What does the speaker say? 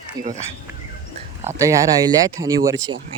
हे बघा, आता ह्या राहिल्या आहेत आणि वरच्या.